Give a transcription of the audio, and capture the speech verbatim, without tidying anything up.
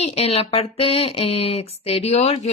En la parte eh, exterior yo